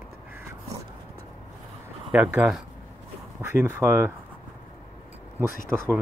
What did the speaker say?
Ja, geil. Auf jeden Fall muss ich das wohl.